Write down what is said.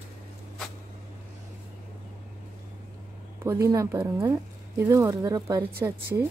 புதினா பாருங்கள், இதுவும் ஒரு தடவை பறிச்சாச்சு.